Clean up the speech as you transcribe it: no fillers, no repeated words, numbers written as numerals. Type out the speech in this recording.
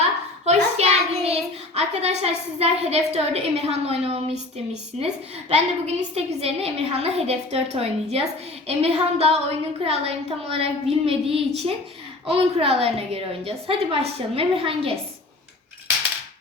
Hoş geldiniz. Arkadaşlar, sizler Hedef 4'ü Emirhan'la oynamamı istemişsiniz. Ben de bugün istek üzerine Emirhan'la Hedef 4 oynayacağız. Emirhan daha oyunun kurallarını tam olarak bilmediği için onun kurallarına göre oynayacağız. Hadi başlayalım. Emirhan, gez.